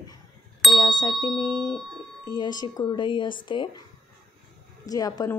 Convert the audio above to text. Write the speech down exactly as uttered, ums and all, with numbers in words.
तर यासाठी मी ही अशी कुरडई असते जी आपण.